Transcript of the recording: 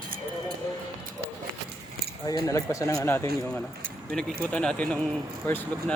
Ayan, nalagpasan na nga natin yung ano, pinag-ikutan natin ng first loop na.